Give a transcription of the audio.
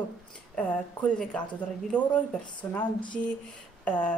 Collegato tra di loro, i personaggi.